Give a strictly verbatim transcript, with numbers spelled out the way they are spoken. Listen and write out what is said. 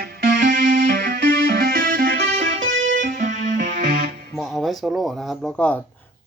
เหมาะเอาไว้โซโล่นะครับ แล้วก็